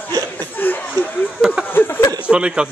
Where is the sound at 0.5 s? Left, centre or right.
Left.